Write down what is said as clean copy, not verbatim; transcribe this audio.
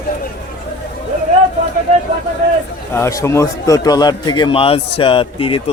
সমস্ত ট্রলার থেকে মাছ তীরে।